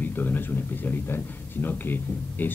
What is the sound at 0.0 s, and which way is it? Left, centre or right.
Speech, left.